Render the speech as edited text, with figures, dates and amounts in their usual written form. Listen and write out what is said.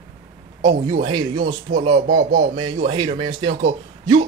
Oh, you a hater. You don't support Lord Ball Ball, man. You a hater, man. Stay on cold. You.